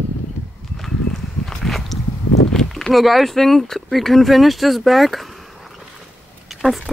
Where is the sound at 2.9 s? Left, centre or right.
Centre.